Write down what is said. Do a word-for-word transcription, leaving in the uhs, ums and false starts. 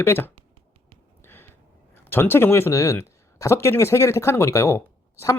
빼자. 전체 경우의 수는 다섯 개 중에 세 개를 택하는 거니까요. 삼.